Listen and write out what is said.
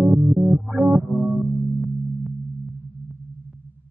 (no speech)